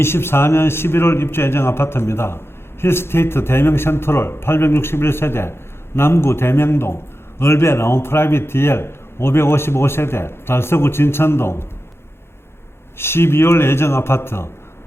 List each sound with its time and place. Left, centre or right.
0.0 s a man's voice: left
13.0 s a man's voice: left